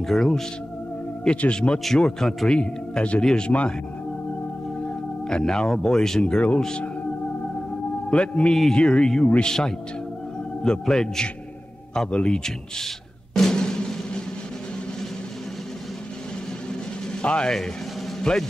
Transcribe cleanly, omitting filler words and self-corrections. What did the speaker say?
Girls, it's as much your country as it is mine. And now, boys and girls, let me hear you recite the Pledge of Allegiance. I pledge.